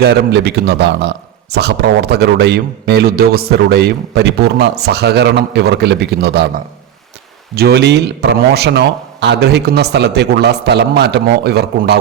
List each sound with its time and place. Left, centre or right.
0.0 s a man's voice: right